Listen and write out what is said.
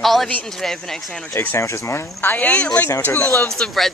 All I've eaten today have been egg sandwiches. Egg sandwich this morning? I ate like 2 loaves of bread.